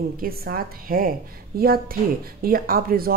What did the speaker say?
इनके साथ हैं या थे, या आप रिजॉल्व।